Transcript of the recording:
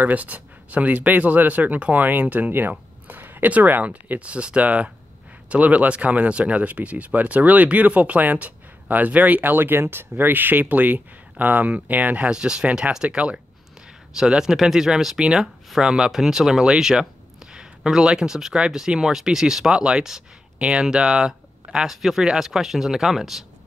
Harvest some of these basils at a certain point, and you know, it's around. It's just it's a little bit less common than certain other species, but it's a really beautiful plant. It's very elegant, very shapely, and has just fantastic color. So that's Nepenthes ramispina from Peninsular Malaysia. Remember to like and subscribe to see more species spotlights, and feel free to ask questions in the comments.